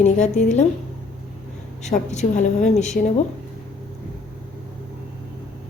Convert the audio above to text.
Vinegar দিয়ে দিলাম। সব কিছু ভালোভাবে মিশিয়ে নেব।